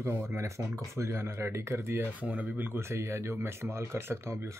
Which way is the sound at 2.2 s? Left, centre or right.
Centre.